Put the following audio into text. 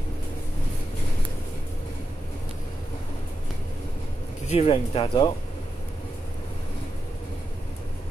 Did you ring, Dad up?